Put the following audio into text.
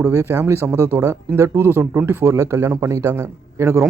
கூடவே ஃபேமிலி சம்மதத்தோட இந்த 2024 கல்யாணம் பண்ணிக்கிட்டாங்க. எனக்கு ரொம்ப